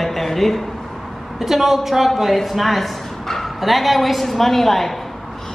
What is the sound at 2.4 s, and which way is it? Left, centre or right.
Speech, centre.